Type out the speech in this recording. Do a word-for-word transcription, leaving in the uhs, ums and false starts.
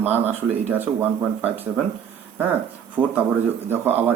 মান আসলে এটা আছে one point five seven হ্যাঁ ফোর। তারপরে যে দেখো আবার।